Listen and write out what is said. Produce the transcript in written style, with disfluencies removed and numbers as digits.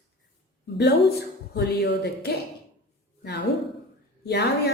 Blouse ಹೊಲಿಯೋದಕ್ಕೆ ನಾವು ಯಾವ.